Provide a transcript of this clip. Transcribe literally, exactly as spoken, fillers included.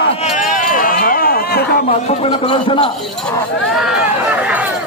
ఆహా, అద్భుతం, అద్భుతమైన ప్రదర్శన.